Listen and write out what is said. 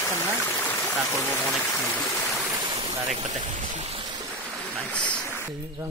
না, তারপর বলবো অনেক সুন্দর। আর একবার দেখাচ্ছি, নাইস।